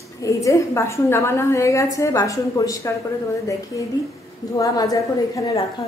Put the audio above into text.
এই যে বাসন নামানো হয়ে গেছে, বাসন পরিষ্কার করে তোমাদের দেখিয়ে দিই, ধোয়া মাজা করে এখানে রাখা।